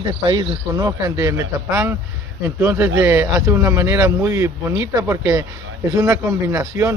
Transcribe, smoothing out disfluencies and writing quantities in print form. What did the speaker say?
Países conozcan de Metapán, entonces hace una manera muy bonita porque es una combinación.